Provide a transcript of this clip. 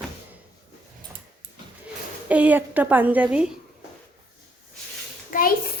এই একটা পাঞ্জাবি। গাইস।